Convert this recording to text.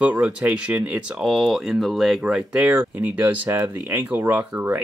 Foot rotation, it's all in the leg right there, and he does have the ankle rocker right